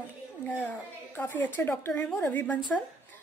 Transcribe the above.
काफ़ी अच्छे डॉक्टर हैं वो, रवि बंसल।